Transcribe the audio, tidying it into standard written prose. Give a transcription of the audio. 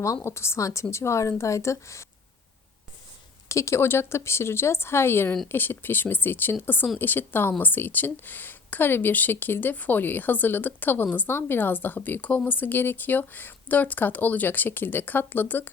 Tavam 30 santim civarındaydı. Keki ocakta pişireceğiz. Her yerin eşit pişmesi için, ısının eşit dağılması için kare bir şekilde folyoyu hazırladık. Tavanızdan biraz daha büyük olması gerekiyor. 4 kat olacak şekilde katladık.